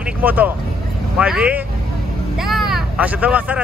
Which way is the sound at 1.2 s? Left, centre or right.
Centre.